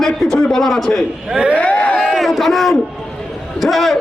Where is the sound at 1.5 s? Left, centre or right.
Left.